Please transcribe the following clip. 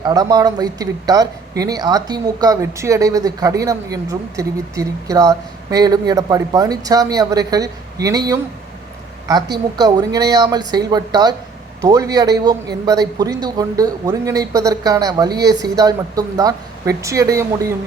அடமானம் வைத்துவிட்டார். இனி அதிமுக வெற்றியடைவது கடினம் என்றும் தெரிவித்திருக்கிறார். மேலும் எடப்பாடி பழனிசாமி அவர்கள் இனியும் அதிமுக ஒருங்கிணையாமல் செயல்பட்டால் தோல்வியடைவோம் என்பதை புரிந்து கொண்டு ஒருங்கிணைப்பதற்கான வழியை செய்தால் மட்டும்தான் வெற்றியடைய முடியும்.